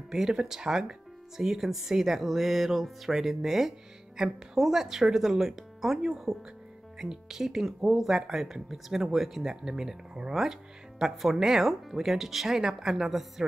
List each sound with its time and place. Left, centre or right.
0.1 s speech: centre